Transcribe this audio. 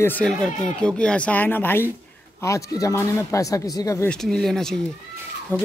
ये सेल करते हैं, क्योंकि ऐसा है ना भाई, आज के ज़माने में पैसा किसी का वेस्ट नहीं लेना चाहिए, क्योंकि।